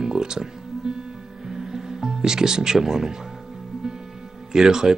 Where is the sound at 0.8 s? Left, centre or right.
Right.